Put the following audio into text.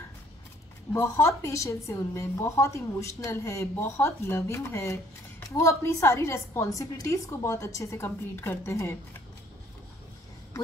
बहुत पेशेंस है उनमें, बहुत इमोशनल है, बहुत लविंग है, वो अपनी सारी रेस्पॉन्सिबिलिटीज़ को बहुत अच्छे से कंप्लीट करते हैं। वो।